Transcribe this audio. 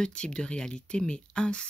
Deux types de réalité, mais un